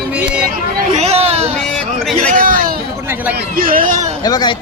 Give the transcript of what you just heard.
तुम्ही कुठे लायकीच नाही, तुम्ही कुठे लायकीच. हे बघा.